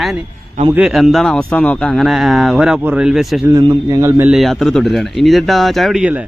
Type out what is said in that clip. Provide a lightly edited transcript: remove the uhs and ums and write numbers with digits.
നമുക്ക് എന്താണ് അവസ്ഥ നോക്കാം. അങ്ങനെ ഗോരഖ്പൂർ റെയിൽവേ സ്റ്റേഷനിൽ നിന്നും ഞങ്ങൾ മെല്ലെ യാത്ര തുടരുകയാണ്. ഇനി ചേട്ടാ ചായ കുടിക്കല്ലേ?